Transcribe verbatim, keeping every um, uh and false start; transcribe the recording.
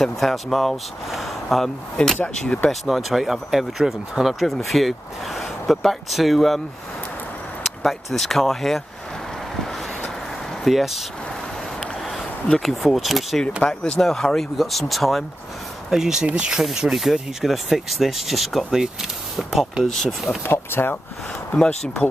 Seven thousand miles, um, and it's actually the best nine two eight I've ever driven, and I've driven a few. But back to um, back to this car here, the S. Looking forward to receiving it back. There's no hurry, we've got some time. As you see, this trim's really good. He's gonna fix this, just got the, the poppers have, have popped out. But most importantly,